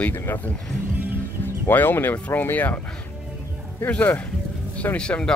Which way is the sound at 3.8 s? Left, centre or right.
Left.